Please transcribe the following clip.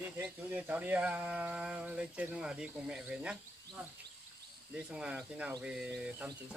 Đi thế chú đưa cháu đi lên trên xong là đi cùng mẹ về nhá. Vâng. Đi xong là khi nào về thăm chú.